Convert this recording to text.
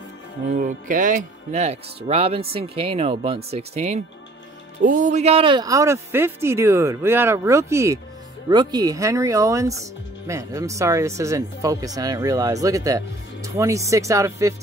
Okay, next, Robinson Cano, bunt 16. Ooh, we got a out of 50, dude. We got a rookie. Rookie, Henry Owens. Man, I'm sorry this isn't focused. I didn't realize. Look at that. 26 out of 50.